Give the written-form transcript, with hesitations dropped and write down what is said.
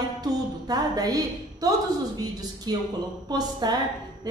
Tudo, tá? Daí, todos os vídeos que eu postar,